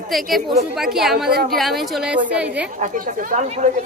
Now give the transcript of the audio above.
থেকে পশু পাখি আমাদের গ্রামে চলে এসেছে। এই যে।